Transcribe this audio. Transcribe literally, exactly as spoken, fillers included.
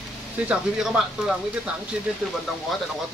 Xin chào quý vị và các bạn, tôi là Nguyễn Viết Thắng, chuyên viên tư vấn đóng gói tại đóng gói.